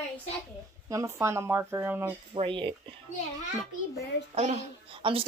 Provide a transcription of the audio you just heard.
I'm gonna find the marker. I'm gonna write it. Yeah, happy birthday. I'm just.